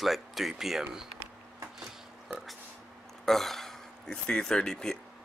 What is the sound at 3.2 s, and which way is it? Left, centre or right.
Speech, centre.